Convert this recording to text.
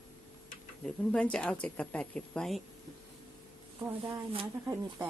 หรือเพื่อนๆจะเอา7กับ8เก็บไว้ ก็ได้นะ ถ้าใครมี